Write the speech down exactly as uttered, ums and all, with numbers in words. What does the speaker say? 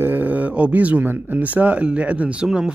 Obese women، النساء اللي عندهن سمنه.